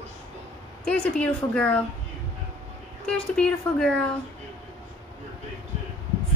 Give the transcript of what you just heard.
There's a beautiful girl. There's the beautiful girl.